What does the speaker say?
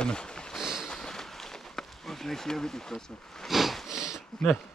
Das nächste Jahr wird nicht besser. Ne.